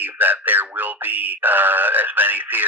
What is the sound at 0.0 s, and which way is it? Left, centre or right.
Speech, right.